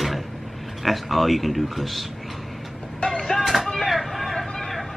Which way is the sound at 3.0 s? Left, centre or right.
Centre.